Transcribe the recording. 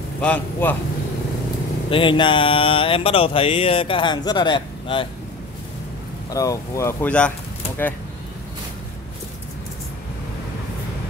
Vâng, wow. Tình hình là em bắt đầu thấy các hàng rất là đẹp. Đây. Bắt đầu khui ra. Ok.